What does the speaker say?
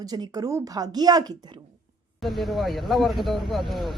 ಸಾರ್ವಜನಿಕರು ಭಾಗಿಯಾಗಿದ್ದರು. ಎಲ್ಲ ವರ್ಗದವ್ರಿಗೂ ಅದು.